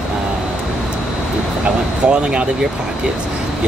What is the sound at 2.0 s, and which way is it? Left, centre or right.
Speech, right.